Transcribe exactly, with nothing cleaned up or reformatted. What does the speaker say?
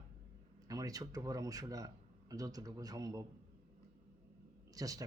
আমার এই ছোট্ট পরামর্শটা যতটুকু সম্ভব চেষ্টা।